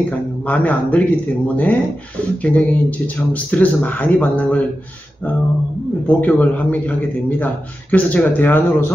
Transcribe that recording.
마음에 안 들기 때문에 굉장히 이제 참 스트레스 많이 받는 걸 목격을 하게 됩니다. 그래서 제가 대안으로서.